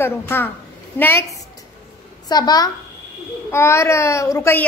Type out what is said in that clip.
करो। हाँ, नेक्स्ट सबा और रुकैया।